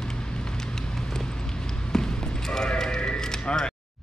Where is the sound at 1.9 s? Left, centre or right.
Centre.